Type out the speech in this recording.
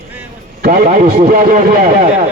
काय कुस्त्या जोडल्या.